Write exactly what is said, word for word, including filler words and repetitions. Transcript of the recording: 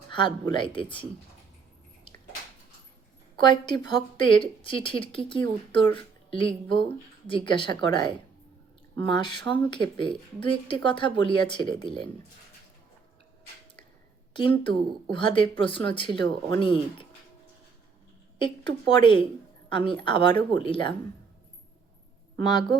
হাত বুলাইতেছি। কয়েকটি ভক্তের চিঠির কি কি উত্তর লিখব জিজ্ঞাসা করায় মা সংক্ষেপে দু একটি কথা বলিয়া ছেড়ে দিলেন, কিন্তু উহাদের প্রশ্ন ছিল অনেক। একটু পরে আমি আবারও বলিলাম, মা গো।